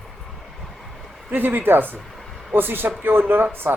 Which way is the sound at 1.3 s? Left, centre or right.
Right.